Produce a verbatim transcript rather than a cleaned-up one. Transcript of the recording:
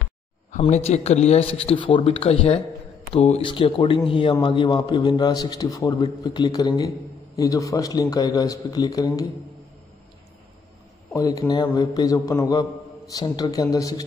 हमने चेक कर लिया है sixty four bit का ही है, तो इसके अकॉर्डिंग ही हम आगे वहाँ पे WinRAR sixty four bit पे क्लिक करेंगे। ये जो फर्स्ट लिंक आएगा इस पर क्लिक करेंगे और एक नया web page open होगा। सेंटर के अंदर।